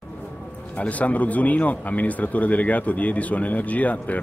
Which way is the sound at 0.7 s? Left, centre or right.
Left.